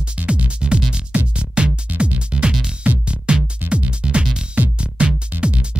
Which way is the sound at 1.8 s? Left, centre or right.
Right.